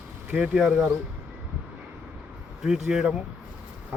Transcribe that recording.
కేటీఆర్ గారు ట్వీట్ చేయడము.